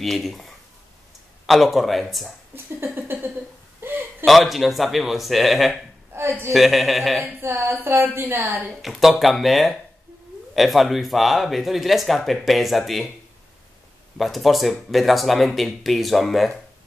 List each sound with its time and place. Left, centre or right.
0.0 s speech: centre
2.5 s a woman's voice: right
3.8 s a sound: right
4.2 s speech: centre
6.1 s a man's voice: right
6.5 s speech: centre
7.3 s a woman's voice: right
8.8 s speech: centre
14.1 s speech: centre